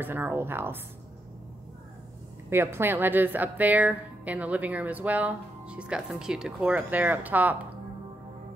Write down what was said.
In our old house. We have plant ledges up there in the living room as well. She's got some cute decor up there up top.